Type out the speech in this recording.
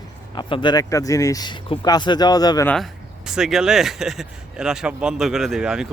আপনাদের একটা জিনিস, খুব কাছে যাওয়া যাবে না, কাছে গেলে এরা সব বন্ধ করে দেবে। আমি।